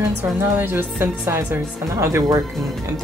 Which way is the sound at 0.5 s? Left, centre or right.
Right.